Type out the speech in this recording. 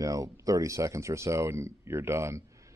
30 seconds or so, and you're done.